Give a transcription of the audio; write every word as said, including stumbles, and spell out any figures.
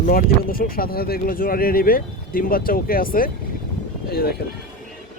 নর দিবেন দর্শক, সাথে সাথে এগুলো জোড়া নিয়ে নিবে। ডিম বাচ্চা ওকে আছে। এই যে দেখেন।